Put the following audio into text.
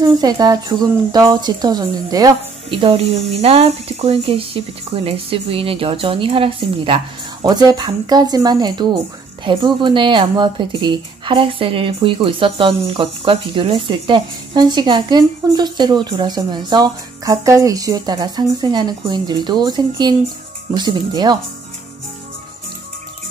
상승세가 조금 더 짙어졌는데요. 이더리움이나 비트코인 캐시, 비트코인 SV는 여전히 하락세입니다. 어제 밤까지만 해도 대부분의 암호화폐들이 하락세를 보이고 있었던 것과 비교를 했을 때 현 시각은 혼조세로 돌아서면서 각각의 이슈에 따라 상승하는 코인들도 생긴 모습인데요.